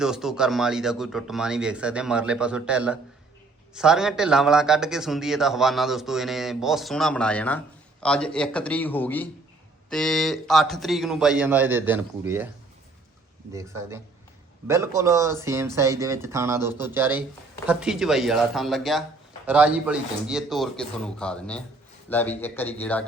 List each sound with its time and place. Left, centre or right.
0.0 s a man's voice: centre
13.5 s a man's voice: centre